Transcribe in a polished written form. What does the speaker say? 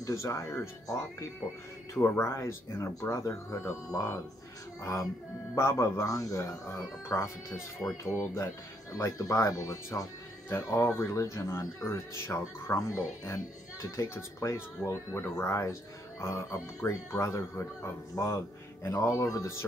Desires all people to arise in a brotherhood of love. Baba Vanga, a prophetess, foretold that, like the Bible itself, that all religion on earth shall crumble, and to take its place would arise a great brotherhood of love. And all over the